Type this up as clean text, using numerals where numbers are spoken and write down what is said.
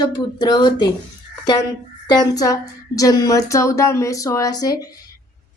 पुत्र होते. त्यांचा जन्म 14 मे 1600.